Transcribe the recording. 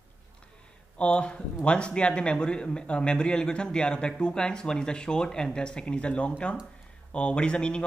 Once they are the memory algorithm, they are of the two kinds. One is the short and the second is the long term. What is the meaning